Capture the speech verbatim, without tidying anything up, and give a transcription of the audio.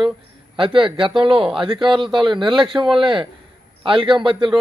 అయితే గతంలో అధికారుల తాలూకు నిర్లక్ష్యం వల్లే అలికాంబత్తిల.